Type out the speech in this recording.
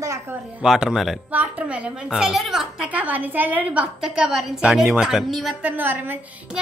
Watermelon. Watermelon. ചിലര് വത്തക്ക പറയും, ചിലര് ബത്തക്ക പറയും, ചിലര് തണ്ണിമത്തൻ എന്ന് പറയുമ്പോൾ.